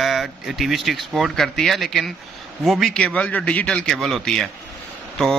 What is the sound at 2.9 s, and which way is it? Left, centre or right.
Speech, centre.